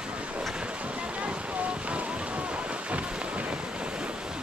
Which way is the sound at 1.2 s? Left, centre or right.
Right.